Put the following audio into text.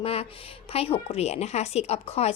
มากๆไพ่6เหรียญนะคะ Six of Coins.